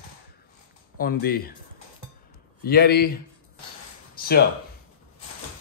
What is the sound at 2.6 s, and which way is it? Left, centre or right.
Speech, left.